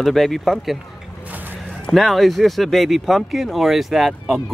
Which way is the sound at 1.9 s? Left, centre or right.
Centre.